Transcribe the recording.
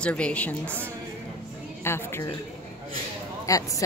Reservations after at